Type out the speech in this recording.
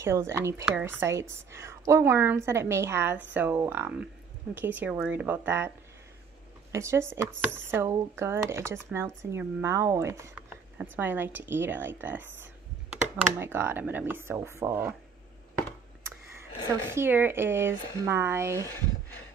Kills any parasites or worms that it may have. So in case you're worried about that, it's so good. It just melts in your mouth. That's why I like to eat it like this. Oh my God, I'm gonna be so full. So here is my